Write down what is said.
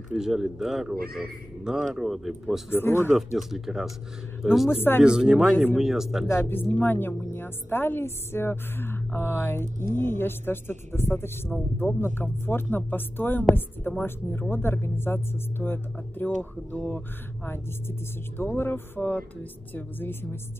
Приезжали до родов, на роды, после родов несколько раз. То есть Ну, мы сами без внимания мы не остались. Да, без внимания мы не остались. И я считаю, что это достаточно удобно, комфортно. По стоимости домашние роды организация стоит от 3 до 10 тысяч долларов, то есть в зависимости.